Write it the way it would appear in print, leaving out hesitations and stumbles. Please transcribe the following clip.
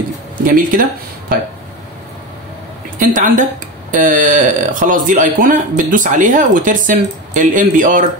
جميل كده. طيب انت عندك خلاص دي الايقونه، بتدوس عليها وترسم ال MBR.